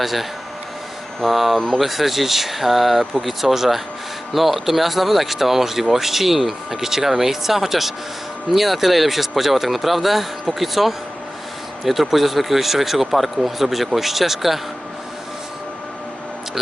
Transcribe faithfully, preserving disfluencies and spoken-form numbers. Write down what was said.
Razie e, mogę stwierdzić e, póki co, że no, to miasto na pewno jakieś tam ma możliwości, jakieś ciekawe miejsca, chociaż nie na tyle, ile by się spodziewał tak naprawdę, póki co. Jutro pójdę do jakiegoś jeszcze większego parku, zrobić jakąś ścieżkę.